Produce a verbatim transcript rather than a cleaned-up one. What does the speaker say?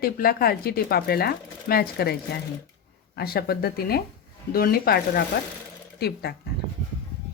टिपला खालची टीप आपल्याला मॅच करायची आहे. अशा पद्धतीने दोन्ही पार्टवर आपण टीप टाकणार.